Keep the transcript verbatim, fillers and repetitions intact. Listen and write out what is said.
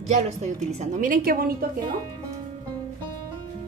Ya lo estoy utilizando. Miren qué bonito quedó.